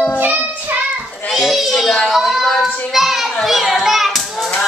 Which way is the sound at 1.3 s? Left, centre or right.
Centre.